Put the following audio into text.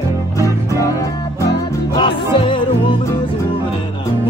I said a woman is a woman and I